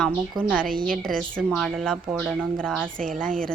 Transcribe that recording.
நமக்கும் நிறைய ட்ரெஸ்ஸு மாடலாக போடணுங்கிற ஆசையெல்லாம்.